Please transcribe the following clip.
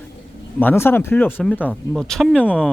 많은 사람 필요 없습니다. 뭐 1,000명은.